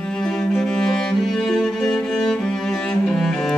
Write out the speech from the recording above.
(no speech)